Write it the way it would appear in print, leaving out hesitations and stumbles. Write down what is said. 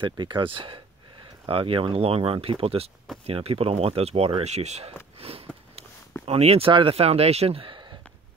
It because, you know, in the long run, people just, you know, people don't want those water issues. On the inside of the foundation,